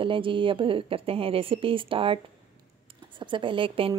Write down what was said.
चलें जी, अब करते हैं रेसिपी स्टार्ट। सबसे पहले एक पैन।